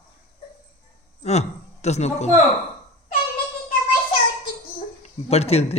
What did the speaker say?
हां, तसं नको. पडतील ते.